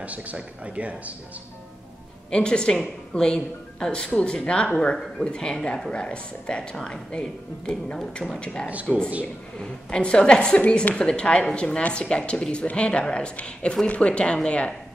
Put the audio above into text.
I guess, yes. Interestingly, schools did not work with hand apparatus at that time. They didn't know too much about it. Schools. See it. And so that's the reason for the title, Gymnastic Activities with Hand Apparatus. If we put down there